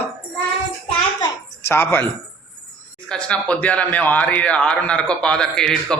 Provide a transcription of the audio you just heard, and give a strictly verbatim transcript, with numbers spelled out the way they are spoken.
చేపలు తీసుకొచ్చిన పొద్దుగాల మేము ఆరు ఆరున్నరకు పాదక్క ఏడింటికో.